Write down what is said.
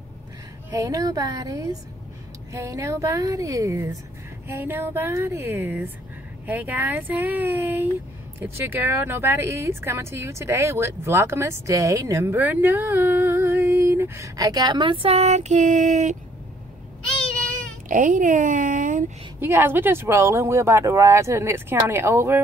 Hey nobodies. Hey nobodies. Hey nobodies. Hey guys, hey. It's your girl, Nobody Eats, coming to you today with Vlogmas Day number 9. I got my sidekick, Aiden. You guys, we're just rolling. We're about to ride to the next county over.